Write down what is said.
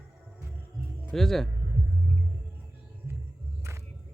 ঠিক আছে।